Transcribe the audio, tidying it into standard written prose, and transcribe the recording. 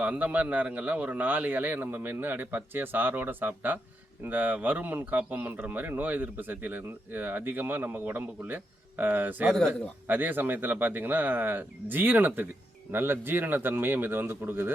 அந்த மாதிரி நேரங்களில் ஒரு 4 இலையை நம்ம மென்று அப்படியே பச்சையாக சாரோட சாப்பிட்டா இந்த வருமுன் காப்போம்ன்ற மாதிரி நோய் எதிர்ப்பு சக்தியிலேருந்து அதிகமாக நம்ம உடம்புக்குள்ளே சேருது. அதே சமயத்தில் பார்த்தீங்கன்னா ஜீரணத்துக்கு நல்ல ஜீரணத்தன்மையும் இது வந்து கொடுக்குது.